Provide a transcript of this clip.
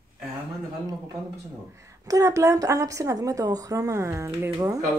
Άμα να βάλουμε από πάνω, πώς θα το. Τώρα απλά άναψε να δούμε το χρώμα λίγο. Καλά.